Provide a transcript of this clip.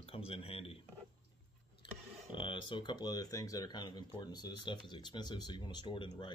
It comes in handy. So a couple other things that are kind of important. So this stuff is expensive, so you want to store it in the right